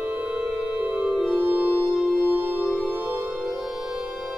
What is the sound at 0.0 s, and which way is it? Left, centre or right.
Music, right.